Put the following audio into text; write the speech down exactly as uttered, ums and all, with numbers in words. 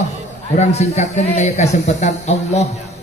Urang singkatkeun dina ieu kasempatan Allah.